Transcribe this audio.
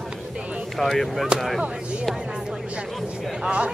Call you at midnight.